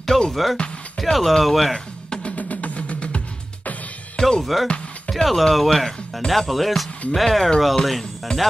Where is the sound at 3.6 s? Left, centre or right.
Left.